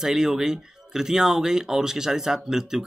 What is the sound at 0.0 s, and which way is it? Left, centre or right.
Speech, centre.